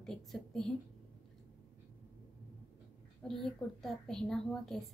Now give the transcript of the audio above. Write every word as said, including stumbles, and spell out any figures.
देख सकते हैं। और ये कुर्ता पहना हुआ कैसा।